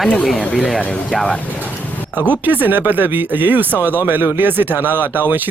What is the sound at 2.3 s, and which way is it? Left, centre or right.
Speech, right.